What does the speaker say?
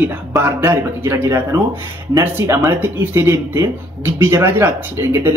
Baardaari bakki jira jiraatanuu narsiidha manatti dhiiftee deemtee gibbii jaraa jiraatti. Dheengadda.